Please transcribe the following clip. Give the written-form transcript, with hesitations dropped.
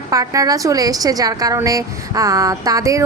পার্টনাররা চলে এসছে, যার কারণে তাদের।